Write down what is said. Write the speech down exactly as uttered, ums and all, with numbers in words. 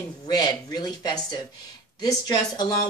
Red, really festive. This dress along